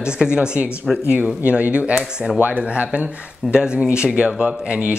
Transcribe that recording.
Just because you don't see, you do X and Y doesn't happen, doesn't mean you should give up and you